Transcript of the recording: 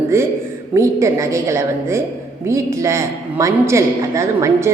மீட்ட நகைகளை வந்து வீட்டில் மஞ்சள், அதாவது மஞ்சள்.